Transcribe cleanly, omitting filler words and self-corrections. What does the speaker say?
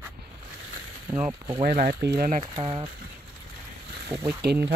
เงาะปลูกไว้หลายปีแล้วนะครับ ปลูกไว้กินครับ